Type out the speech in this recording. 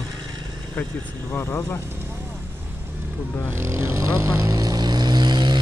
Катиться два раза. Туда и обратно.